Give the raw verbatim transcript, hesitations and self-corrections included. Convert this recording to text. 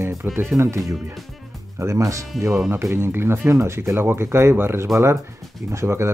Protección anti lluvia. Además lleva una pequeña inclinación, así que el agua que cae va a resbalar y no se va a quedar.